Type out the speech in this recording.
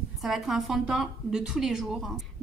Ça va être un fond de teint de tous les jours, hein.